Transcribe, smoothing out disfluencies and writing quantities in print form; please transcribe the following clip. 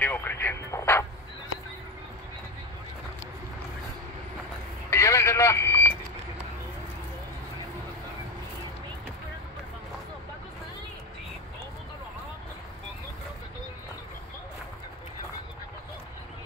Digo, Cristian. Llévensela.